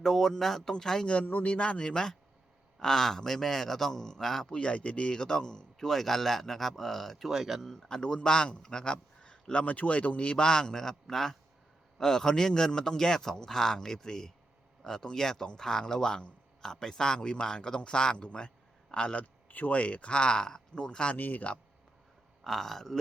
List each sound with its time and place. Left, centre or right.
0.0 s speech: centre
1.1 s speech: left; by 4.4 s centre
4.4 s speech: left; by 7.3 s centre
7.3 s speech: centre
7.9 s speech: centre
19.5 s speech: left
21.2 s speech: left
22.4 s speech: centre